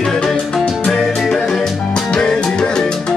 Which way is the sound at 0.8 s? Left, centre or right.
Centre.